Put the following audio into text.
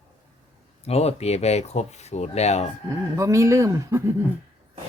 โอ้ตีไปครบสูตรแล้ว บ่มีลืม